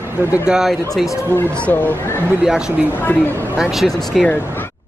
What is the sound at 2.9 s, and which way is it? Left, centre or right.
Speech, left.